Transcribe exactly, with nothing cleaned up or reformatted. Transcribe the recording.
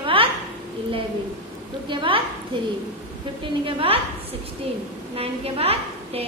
बाद eleven, to के बाद थ्री, फिफ्टीन के बाद सिक्सटीन, नाइन के बाद टेन।